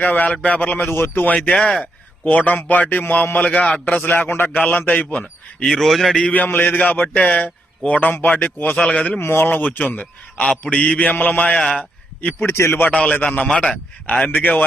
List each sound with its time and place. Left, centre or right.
0.0 s a man's voice: left
1.6 s a man's voice: left
5.6 s a man's voice: centre
6.3 s a man's voice: left
9.2 s speech: left
9.6 s a man's voice: left
10.3 s mantra: centre
10.6 s a man's voice: left
11.5 s a man's voice: centre
12.5 s a man's voice: left
12.8 s a man's voice: left
14.3 s a man's voice: left